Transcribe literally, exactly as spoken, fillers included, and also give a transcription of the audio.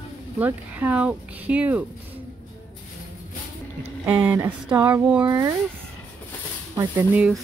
Look how cute. And a Star Wars, like the new